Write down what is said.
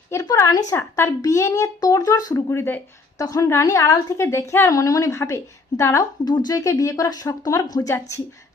এরপর আনিশা তার বিয়ে নিয়ে তোড়জোড় শুরু করে দেয়। তখন রানী আড়াল থেকে দেখে আর মনে মনে ভাবে, দাঁড়াও, দুর্জয়কে বিয়ে করার শখ তোমার ঘোচাচ্ছি।